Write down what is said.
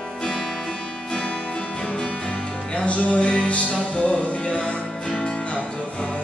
Και μια ζωή στα πόδια να το.